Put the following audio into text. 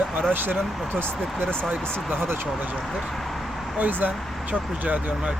Araçların motosikletlere saygısı daha da çoğalacaktır. O yüzden çok rica ediyorum.